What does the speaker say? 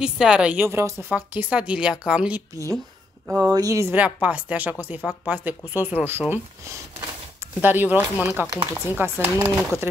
Diseară eu vreau să fac quesadilla, că am lipit. Iris vrea paste, așa că o să-i fac paste cu sos roșu. Dar eu vreau să mănânc acum puțin ca să nu, că trebuie.